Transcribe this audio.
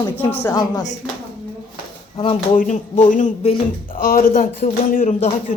Kimse almaz. Anam boynum, belim ağrıdan kıvranıyorum, daha kötü.